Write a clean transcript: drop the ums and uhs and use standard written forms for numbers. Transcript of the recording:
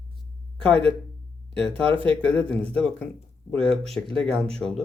Kaydet, tarife ekle dediğinizde bakın buraya bu şekilde gelmiş oldu.